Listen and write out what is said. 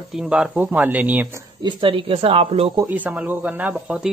3 बार फूंक मार लेनी है। इस तरीके से आप लोगों को इस अमल को करना है। बहुत ही।